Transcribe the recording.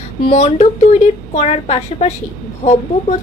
মণ্ডপ তৈরি করার পাশাপাশি ভব্য।